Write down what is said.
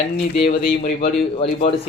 கன்னி தேவதை வழிபாடு.